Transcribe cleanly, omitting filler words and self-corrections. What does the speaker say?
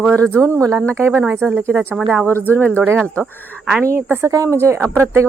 आवर्जून मुलांना काही बनवायचं झालं की त्याच्यामध्ये आवर्जून वेलदोडे घालतो. आणि तसं काय म्हणजे प्रत्येक.